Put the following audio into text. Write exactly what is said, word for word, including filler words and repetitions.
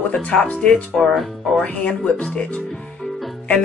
With a top stitch or, or a hand whip stitch. And